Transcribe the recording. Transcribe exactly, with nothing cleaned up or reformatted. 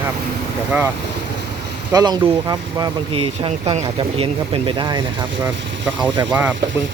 ครับแต่ก็ ก็ลองดูครับว่าบางทีช่างตั้งอาจจะเพี้ยนก็เป็นไปได้นะครับ ก็ก็เอาแต่ว่าเบื้อง